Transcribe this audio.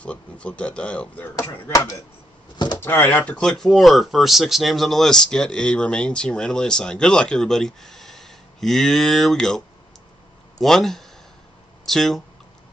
Flip and flip that die over there. I'm trying to grab it. All right, after click 4, first 6 names on the list get a remaining team randomly assigned. Good luck, everybody. Here we go. 1, 2,